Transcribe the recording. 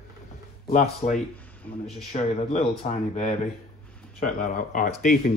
Lastly, I'm going to just show you the little tiny baby. Check that out. Oh, it's deep in.